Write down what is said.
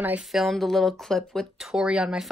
I filmed a little clip with Tori on my phone.